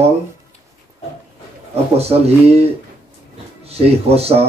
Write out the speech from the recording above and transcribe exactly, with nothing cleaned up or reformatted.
Apasal hi Sei Khosa.